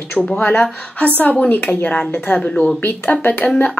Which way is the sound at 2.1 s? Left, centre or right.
Left.